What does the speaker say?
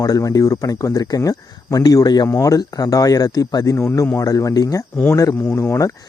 Model வண்டி விற்பனைக்கு வந்திருக்குங்க. வண்டியுடைய மாடல் 2011 மாடல் வண்டிங்க. Owner 3 owner.